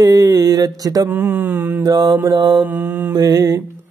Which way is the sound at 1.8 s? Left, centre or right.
Right.